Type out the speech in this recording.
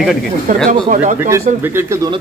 मुश्तरका मफादात council. Wicket के दोनों।